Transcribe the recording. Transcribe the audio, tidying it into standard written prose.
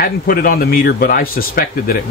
Hadn't put it on the meter, but I suspected that it